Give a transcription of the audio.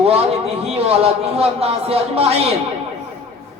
ওয়ালিদিহি ওয়া ওয়ালাদিহি ওয়ান নাসি আজমাইন।